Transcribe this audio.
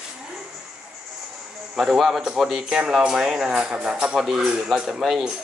มาดูว่ามันจะพอดีแก้มเราไหมนะฮะครับนะถ้าพอดีเราจะไม่